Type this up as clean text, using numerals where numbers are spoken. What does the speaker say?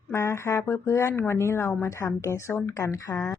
มาค่ะเพื่อนๆ วันนี้เรามาทำแกงส้มกันค่ะ